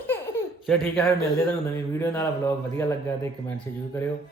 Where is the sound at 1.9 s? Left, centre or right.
Centre.